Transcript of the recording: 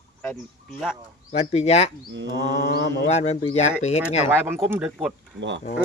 เป็นปิยะ วันปิยะอ๋อเมื่อวานวันปิยะไปเฮ็ดงาน ถวายบังคมดึกปด บ่ อ๋อ